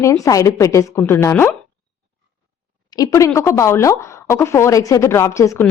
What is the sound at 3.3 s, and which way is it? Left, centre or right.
A woman's voice, left.